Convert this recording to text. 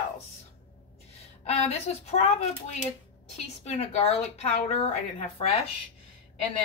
Else? This was probably a teaspoon of garlic powder. I didn't have fresh. And then